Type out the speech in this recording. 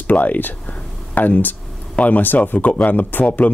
Blade, and I myself have got around the problem.